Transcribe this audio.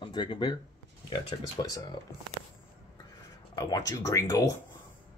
I'm drinking beer. You gotta check this place out. I want you, gringo.